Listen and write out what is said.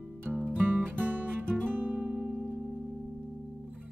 (no speech)